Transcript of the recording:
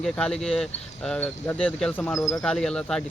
ಕಾಲಿಗೆ ಗದ್ದೆಯದ್ದು ಕೆಲಸ ಮಾಡುವಾಗ ಕಾಲಿಗೆಲ್ಲ ತಾಗಿತ್ತು.